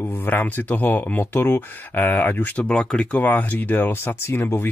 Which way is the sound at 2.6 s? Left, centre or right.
Centre.